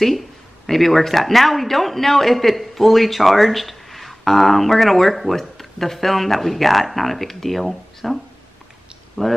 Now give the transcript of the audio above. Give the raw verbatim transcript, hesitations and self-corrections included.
See, maybe it works out. Now we don't know if it fully charged. Um, we're gonna work with the film that we got, not a big deal. So let